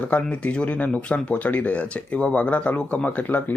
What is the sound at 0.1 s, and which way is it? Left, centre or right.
Speech, centre.